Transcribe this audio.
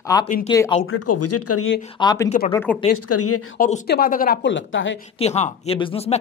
आप इनके आउटलेट को विजिट करिए, आप इनके प्रोडक्ट को टेस्ट करिए और उसके बाद अगर आपको लगता है कि हाँ ये बिजनेस मैं